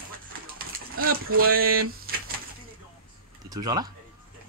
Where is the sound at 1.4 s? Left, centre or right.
Right.